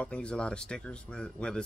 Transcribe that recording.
Often use a lot of stickers, whether it's